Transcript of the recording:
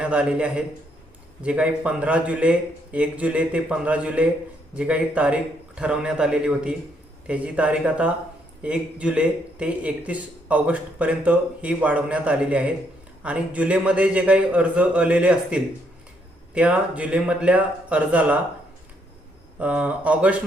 आलेले आहेत. जे काही 15 जुलै, 1 जुलै ते 15 जुलै जे काही तारीख ठरवण्यात आलेली होती, त्याची तारीख आता 1 जुलै ते 31 ऑगस्टपर्यंत ही वाढवण्यात आलेली आहे. आणि जुलैमध्ये जे काही अर्ज आलेले असतील, त्या जुलैमधल्या अर्जाला ऑगस्ट.